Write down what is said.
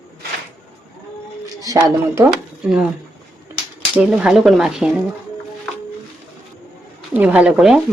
স্বাদ মতো নুন দিয়ে ভালো করে মাখিয়ে নেব। ভালো করে।